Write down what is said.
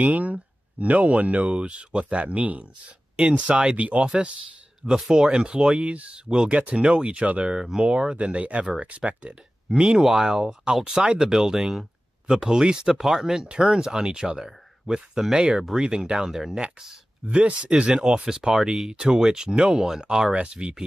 No one knows what that means. Inside the office, the four employees will get to know each other more than they ever expected. Meanwhile, outside the building, the police department turns on each other, with the mayor breathing down their necks. This is an office party to which no one RSVP'd.